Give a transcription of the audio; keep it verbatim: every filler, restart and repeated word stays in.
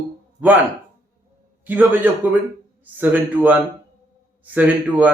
One. কিভাবে জপ করবেন? Seven two one seven two one.